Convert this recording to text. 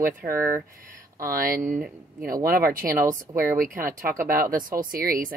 With her on, you know, one of our channels where we kind of talk about this whole series.